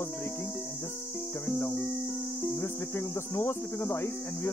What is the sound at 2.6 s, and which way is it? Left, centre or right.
Music, left.